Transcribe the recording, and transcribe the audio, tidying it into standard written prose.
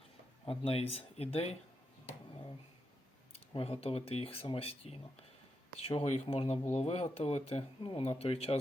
Одна із ідей виготовити їх самостійно. З чого їх можна було виготовити? Ну, на той час.